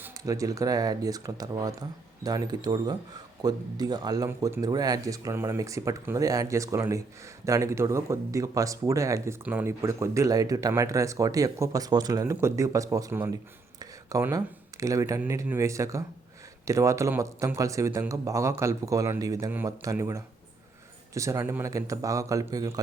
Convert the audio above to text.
ఇలా జీలకర్ర యాడ్ చేసుకున్న తర్వాత దానికి తోడుగా కొద్దిగా అల్లం కొత్తిమీర కూడా యాడ్ చేసుకోవాలండి. మనం మిక్సీ పట్టుకున్నది యాడ్ చేసుకోవాలండి. దానికి తోడుగా కొద్దిగా పసుపు కూడా యాడ్ చేసుకున్నామండి. ఇప్పుడు కొద్దిగా light tomato rice కాబట్టి ఎక్కువ పసుపు అవసరం లేదండి, కొద్దిగా పసుపు అవసరం అండి. కావున ఇలా వీటన్నిటిని వేసాక తర్వాతలో మొత్తం కలిసే విధంగా బాగా కలుపుకోవాలండి. ఈ విధంగా మొత్తాన్ని కూడా చూసారా అండి, మనకి ఎంత బాగా కలిపి.